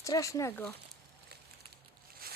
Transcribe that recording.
Strasznego.